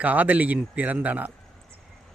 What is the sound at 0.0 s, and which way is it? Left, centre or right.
A man's voice, right.